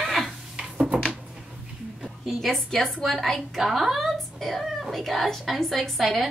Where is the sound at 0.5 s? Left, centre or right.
Centre.